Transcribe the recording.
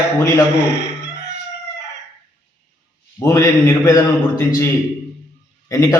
కూలీలకు భూమి లేని నిరుపేదలను గుర్తించి ఎన్నికల.